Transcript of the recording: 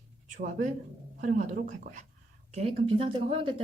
조합을 활용하도록 할 거야. 오케이. 그럼 빈 상태가 허용될 때.